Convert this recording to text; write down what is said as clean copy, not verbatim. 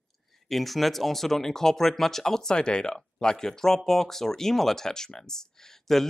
Intranets also don't incorporate much outside data, like your Dropbox or email attachments. They're